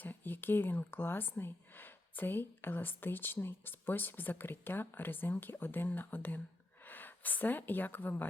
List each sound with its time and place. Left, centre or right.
0.0 s speech: left